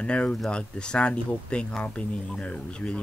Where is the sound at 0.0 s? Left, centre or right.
Left.